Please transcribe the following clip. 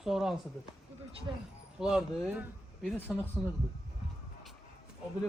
Sonra hansıdır? Bu da iki dənə. Bunlardır. Biri sınıq-sınıqdır. O biri.